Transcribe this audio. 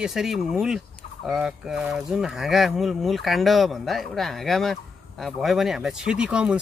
यसरी मूल जुन हाँगा मूल काण्ड भन्दा एउटा हाँगामा भयो भने हामीलाई क्षति कम हुन्छ।